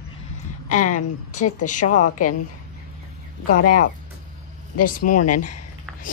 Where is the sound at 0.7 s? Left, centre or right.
Left.